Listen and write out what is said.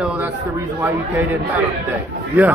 That's the reason why EK didn't battle today. Yeah.